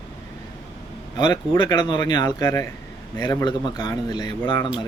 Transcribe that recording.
അവരെ കൂടെ കിടന്നുറങ്ങിയ ആൾക്കാരെ നേരം വെളുക്കുമ്പോൾ കാണുന്നില്ല, എവിടാണെന്ന്.